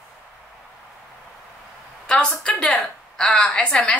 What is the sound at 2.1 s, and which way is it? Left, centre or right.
A woman's voice, centre.